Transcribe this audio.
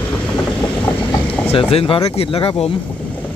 เสร็จสิ้นภารกิจแล้วครับผม